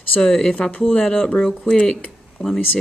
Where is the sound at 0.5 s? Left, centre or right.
Left.